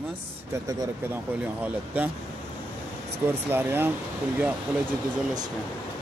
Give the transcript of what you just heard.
Katta korobkadan qo'yilgan holatda. Скорость lari ham qo'lga qulay joyda joylashgan.